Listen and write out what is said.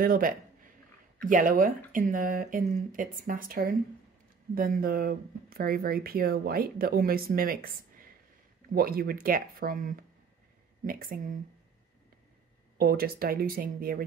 Little bit yellower in its Masstone than the very, very pure white that almost mimics what you would get from mixing or just diluting the